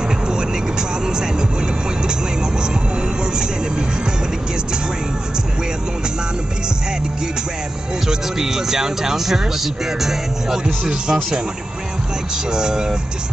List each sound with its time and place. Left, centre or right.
0.3 s vehicle: centre
8.1 s speech: centre
10.6 s speech: right
12.5 s speech: centre